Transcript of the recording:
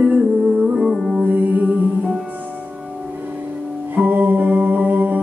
Always.